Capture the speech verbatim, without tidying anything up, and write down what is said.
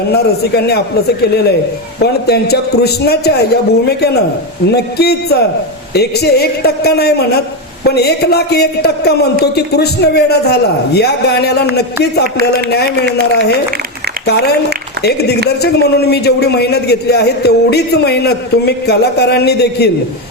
त्यांना रसिकांनी आपलंसं केलेलं आहे, पण त्यांच्या कृष्णाच्या या भूमिकेनं नक्कीच एकशे एक टक्का नाही म्हणत, पण एक लाख एक टक्का म्हणतो की कृष्ण वेडा झाला या गाण्याला नक्कीच आपल्याला न्याय मिळणार आहे. कारण एक दिग्दर्शक म्हणून मी जेवढी मेहनत घेतली आहे, तेवढीच मेहनत तुम्ही कलाकारांनी देखील.